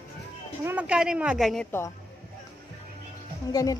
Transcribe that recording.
Mga magkano yung mga ganito? Ang ganito.